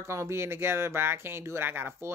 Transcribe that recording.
On being together, but I can't do it. I got a full